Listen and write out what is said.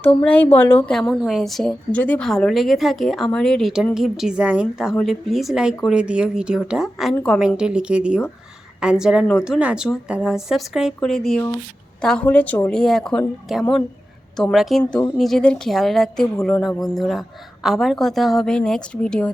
তোমরাই বলো কেমন হয়েছে। যদি ভালো লেগে থাকে আমার এই return gift design, তাহলে প্লিজ লাইক করে দিও ভিডিওটা অ্যান্ড কমেন্টে লিখে দিও। অ্যান্ড যারা নতুন আছো তারা সাবস্ক্রাইব করে দিও। তাহলে চলি এখন, কেমন? তোমরা কিন্তু নিজেদের খেয়াল রাখতে ভুলো না বন্ধুরা। আবার কথা হবে নেক্সট ভিডিও।